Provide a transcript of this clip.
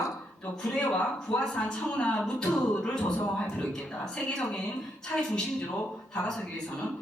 또 구례와 구화산 차문화 루트를 조성할 필요 있겠다. 세계적인 차의 중심지로 다가서기 위해서는.